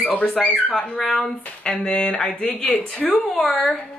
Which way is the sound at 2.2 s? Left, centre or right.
Left.